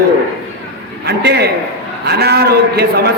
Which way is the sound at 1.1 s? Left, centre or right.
Right.